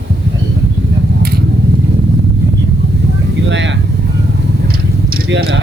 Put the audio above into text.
กินอะไรอ่ะ เดือนเหรอ?